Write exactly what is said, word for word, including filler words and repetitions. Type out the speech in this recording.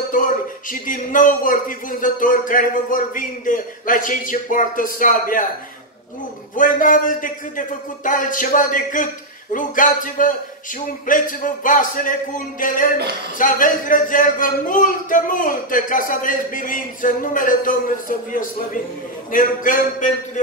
Și din nou vor fi vânzători care vă vor vinde la cei ce poartă sabia. Voi n-aveți decât de făcut altceva decât rugați-vă și umpleți-vă vasele cu un de lemn, să aveți rezervă multă, multă, ca să aveți biruință în numele Domnului să fie slăvit. Ne rugăm pentru